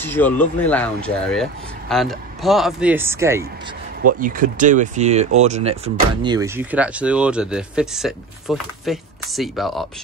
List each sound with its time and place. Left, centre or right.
0.0 s speech: centre
4.2 s speech: right; by 9.8 s centre